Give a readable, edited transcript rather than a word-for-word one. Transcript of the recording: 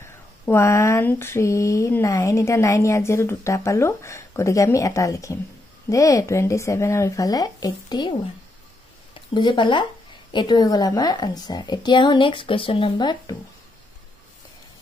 1, 3, 9। এতিয়া 9 ইয়াত যিহেতু দুটা পালোঁ, গতিকে আমি এটা লিখিম দেই। 27 আৰু ইফালে 81। বুজি পালা? এইটো হৈ গ'ল আমাৰ আনচাৰ। এতিয়া আহোঁ next question number 2।